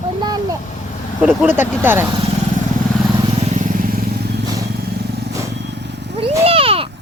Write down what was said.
குடு குடு, தட்டி தரேன்.